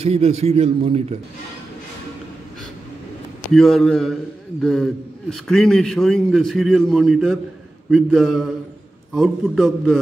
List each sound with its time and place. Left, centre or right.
0.0 s a man's voice: right
3.5 s a man's voice: centre